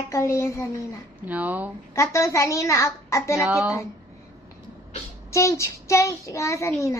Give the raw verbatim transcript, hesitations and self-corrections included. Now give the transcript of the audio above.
Kali yung sanina. No. Katong sanina ak- ato na No. kita. Change, change nga sanina.